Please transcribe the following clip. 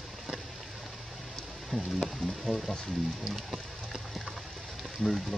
Lig are asleep.